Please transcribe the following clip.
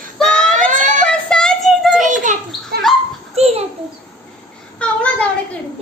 വാവച്ചിക്ക് massage ചെയ്തു. ചെയ്താട്ടെ. അവളതവിടെ കിടന്നു.